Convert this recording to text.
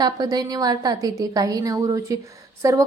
तापदैन्य वार्ता तेथे काही न उरोची. सर्व.